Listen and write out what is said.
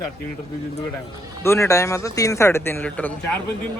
3.5 litre दूध दोन्ही time. दोन्ही टायमाचं 3-3.5 लिटर दूध. चार पण तीन.